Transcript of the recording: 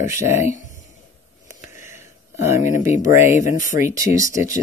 Crochet. I'm going to be brave and free 2 stitches.